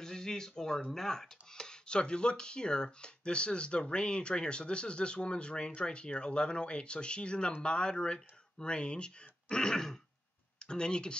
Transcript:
Disease or not. So if you look here, this is the range right here. So this is this woman's range right here, 1108. So she's in the moderate range. And then you can